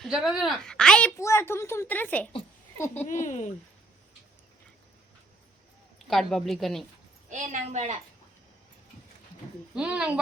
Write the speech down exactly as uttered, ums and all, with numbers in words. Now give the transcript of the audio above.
ಜರ ಜರ. ಆಯಿ ಪೂರ ತುಮ್ ತುಮ್ ತ್ರಸೆ. ಕಾಟ್ ಬಬ್ಲಿ ಕನಿ. ಏ, ನಂಗ್ ಬೇಡ. ಹ್ಮ್, ನಂಗೆ.